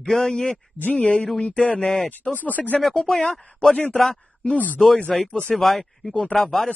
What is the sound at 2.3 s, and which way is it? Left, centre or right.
Speech, left.